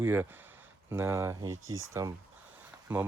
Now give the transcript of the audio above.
На якісь там.